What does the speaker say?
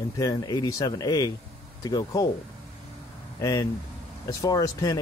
And pin 87A to go cold. And as far as pin